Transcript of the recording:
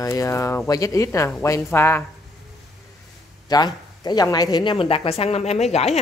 Rồi quay ZX nè, quay Alpha. Rồi cái dòng này thì anh em mình đặt là xăng 5 em mới gửi ha.